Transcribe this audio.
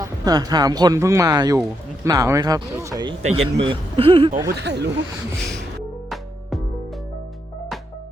อ่ะถามคนเพิ่งมาอยู่ หนาวไหมครับ เฉยๆแต่เย็นมือ โอ้ผู้ถ่ายรูป